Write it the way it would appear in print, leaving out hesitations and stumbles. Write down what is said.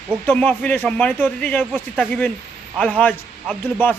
উক্ত মাহফিলে সম্মানিত অতিথি হিসেবে উপস্থিত থাকিবেন আলহাজ আব্দুল বাসিত।